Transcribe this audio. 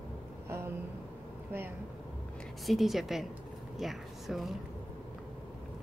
Where? CDJapan. Yeah, so.